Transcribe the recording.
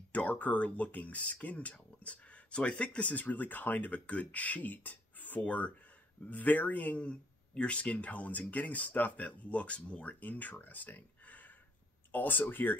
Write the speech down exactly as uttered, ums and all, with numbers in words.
darker looking skin tones. So I think this is really kind of a good cheat for varying your skin tones and getting stuff that looks more interesting. Also here